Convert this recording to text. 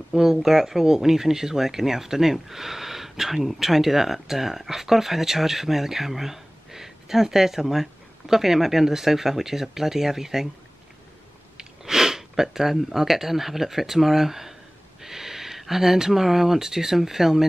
We'll go out for a walk when he finishes work in the afternoon. Try and do that. I've got to find the charger for my other camera. It's downstairs somewhere. I've got a feeling it might be under the sofa, which is a bloody heavy thing. But I'll get down and have a look for it tomorrow. And then tomorrow I want to do some filming.